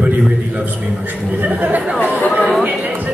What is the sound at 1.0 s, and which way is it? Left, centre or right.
Speech, right.